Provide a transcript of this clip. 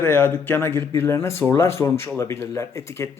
Veya dükkana girip birilerine sorular sormuş olabilirler. Etiketli.